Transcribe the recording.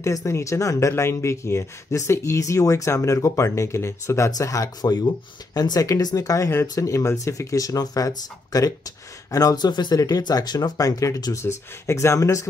थे इसने नीचे ना अंडरलाइन भी किए हैं जिससे ईजी हो एग्जामिनर को पढ़ने के लिए। So that's a hack for you. And second इसने कहा है helps in emulsification of fats, correct, and also facilitates action of pancreatic juices. Examiners के